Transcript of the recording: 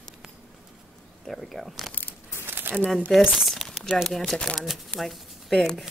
There we go. And then this gigantic one, like big.